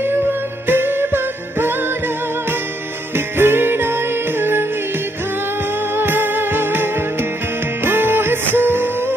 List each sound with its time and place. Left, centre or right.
0.7 s music: right
3.3 s music: right
5.9 s music: right